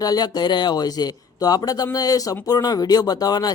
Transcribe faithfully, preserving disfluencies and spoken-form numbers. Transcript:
કહી રહ્યા હોય છે. તો આપણે તમને એ સંપૂર્ણ વિડીયો બતાવવાના.